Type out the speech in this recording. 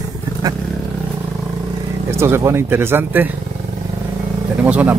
Esto se pone interesante. Tenemos una